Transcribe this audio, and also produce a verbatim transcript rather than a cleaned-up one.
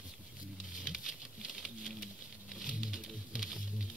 (no speech)